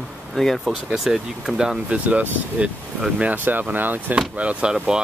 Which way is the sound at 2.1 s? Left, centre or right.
Right.